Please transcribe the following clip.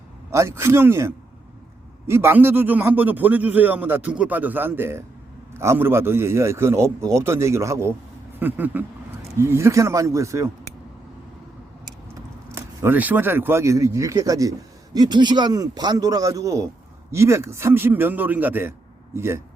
아니 큰형님, 이 막내도 좀 한번 좀 보내주세요 하면 나 등골 빠져서 안 돼. 아무리 봐도 이제 그건 없던 얘기로 하고. 이렇게나 많이 구했어요. 원래 10원짜리 구하기 이렇게까지 이 2시간 반 돌아가지고 230 몇 돌인가 돼 이게.